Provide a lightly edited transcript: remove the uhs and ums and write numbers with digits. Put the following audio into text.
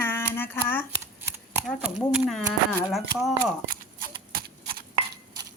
นานะคะ ยอดผักบุ้งนาแล้วก็